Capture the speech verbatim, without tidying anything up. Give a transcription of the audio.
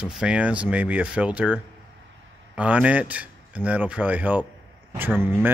Some fans, maybe a filter on it, and that'll probably help tremendously.